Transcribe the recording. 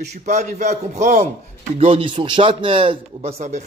Je ne suis pas arrivé à comprendre. Kigon Isur Shatnez, ou Basar.